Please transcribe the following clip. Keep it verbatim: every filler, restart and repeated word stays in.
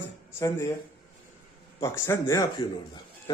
Sen de ye. Bak sen ne yapıyorsun orada?